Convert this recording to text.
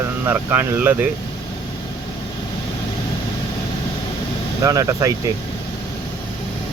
നിറക്കാനുള്ളത്. ഇതാണ് കേട്ടോ സൈറ്റ്.